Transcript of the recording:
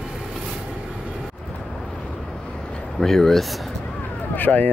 We're here with Cheyenne.